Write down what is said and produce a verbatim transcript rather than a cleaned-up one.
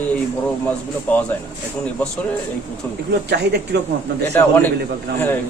এই বড় মাছগুলো পাওয়া যায় না। এখন এবছরে এই প্রথম। এগুলোর চাহিদা কিরকম আপনাদের শহর এটা অনেক লেভেলে বা গ্রামে? হ্যাঁ।